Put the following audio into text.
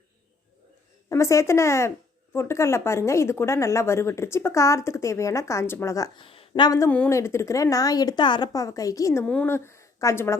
நம்ம சேர்த்துன பொட்டுக்கடலை பாருங்கள், இது கூட நல்லா வறுவிட்டுருச்சு. இப்போ காரத்துக்கு தேவையான காஞ்ச மிளகா நான் வந்து 3 எடுத்துருக்கிறேன். நான் எடுத்த அரைப்பாவக்காய்க்கு இந்த 3 காஞ்ச மிளகா.